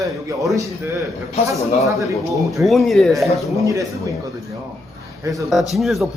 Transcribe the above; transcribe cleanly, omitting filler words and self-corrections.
여기 어르신들 파스도 파스도 사드리고 좋은 일에 네, 좋은 일에 쓰고 있거든요. 그래서 진주에서도.